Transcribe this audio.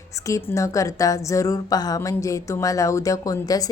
Skip न करता जरूर पहा, म्हणजे तुम्हाला उद्या कोणत्या.